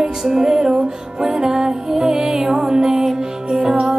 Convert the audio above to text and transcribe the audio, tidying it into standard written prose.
Breaks a little when I hear your name. It all.